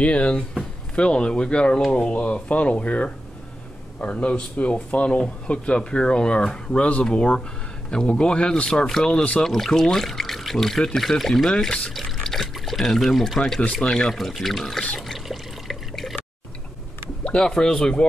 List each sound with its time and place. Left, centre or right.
0.0 s speech: left
1.8 s speech: centre
2.0 s speech: left; by 14.8 s centre
15.0 s water: centre
17.2 s a sound: left
17.5 s speech: centre